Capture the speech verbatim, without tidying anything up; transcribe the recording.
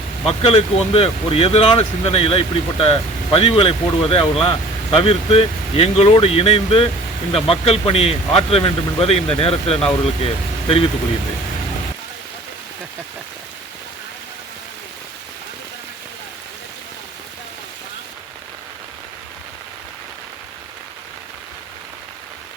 மக்களுக்கு வந்து ஒரு எதிரான சிந்தனையில் இப்படிப்பட்ட பதிவுகளை போடுவதை அவர்களாம் தவிர்த்து எங்களோடு இணைந்து இந்த மக்கள் பணி ஆற்ற வேண்டும் என்பதை இந்த நேரத்தில் நான் அவர்களுக்கு தெரிவித்துக் கொள்கின்றேன்.